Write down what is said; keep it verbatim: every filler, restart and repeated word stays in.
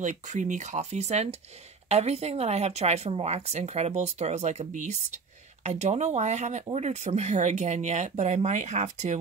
Like creamy coffee scent. Everything that I have tried from Wax Incredibles throws like a beast. I don't know why I haven't ordered from her again yet, but I might have to.